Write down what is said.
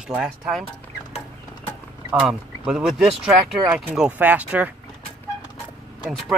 Last time. But with this tractor, I can go faster and spread.